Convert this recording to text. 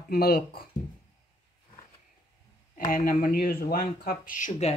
Milk. And I'm going to use 1 cup sugar.